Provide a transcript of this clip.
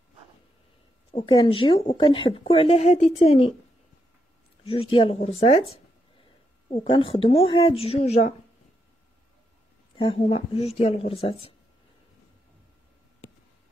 وكنجيو وكنحبكو على هادي تاني جوج ديال الغرزات وكنخدمو هاد جوجه، ها هما جوج ديال الغرزات.